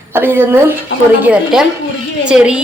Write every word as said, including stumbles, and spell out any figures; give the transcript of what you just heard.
അപ്പം ഇതൊന്ന് കുറുകി വരട്ടെ. ചെറിയ.